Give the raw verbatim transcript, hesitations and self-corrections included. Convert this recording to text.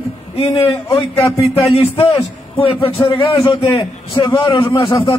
Είναι οι καπιταλιστές που επεξεργάζονται σε βάρος μας αυτά.